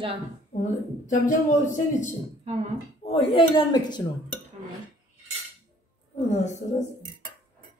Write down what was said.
Onu, tabii canım, o senin için. Tamam. O eğlenmek için o. Tamam. Ondan sonra.